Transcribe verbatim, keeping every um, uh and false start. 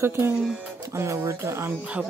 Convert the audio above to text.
Cooking. I mean, we're doing, I'm helping.